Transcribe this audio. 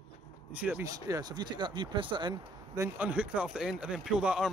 You see that? Yeah, so if you take that, if you press that in, then unhook that off the end, and then pull that arm.